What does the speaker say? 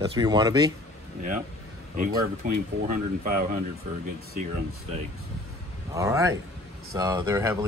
That's where you want to be? Yeah. Anywhere between 400 and 500 for a good sear on steaks. All right. So they're heavily